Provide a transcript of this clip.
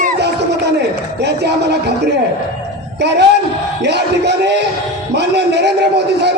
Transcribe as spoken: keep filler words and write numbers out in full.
जास्त मताने, याची आम्हाला खात्री आहे. कारण या ठिकाणी मान्य नरेंद्र मोदी साहेब.